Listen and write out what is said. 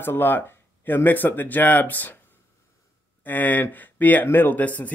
A lot. He'll mix up the jabs and be at middle distance.